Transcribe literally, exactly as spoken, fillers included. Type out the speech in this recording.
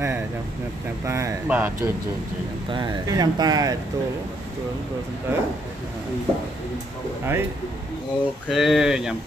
ញ៉ាំញ៉ាំតែ បាទជើញជើញជើញ ញ៉ាំតែញ៉ាំតែទទួលទទួលទទួលសិនទៅហើយ OK ញ៉ាំ។